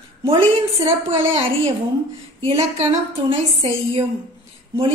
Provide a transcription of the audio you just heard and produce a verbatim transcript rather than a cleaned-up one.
மொழியின் சிறப்புகளை அறியவும் இலக்கணம் துணை செய்யும். மொழி.